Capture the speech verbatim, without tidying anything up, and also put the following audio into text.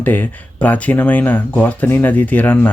అంటే ప్రాచీనమైన గోస్తని నదీ తీరాన్న.